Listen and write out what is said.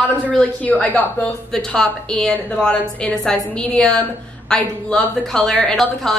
Bottoms are really cute. I got both the top and the bottoms in a size medium. I love the color, and